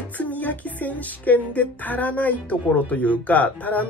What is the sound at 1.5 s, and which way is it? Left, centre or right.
Speech, left.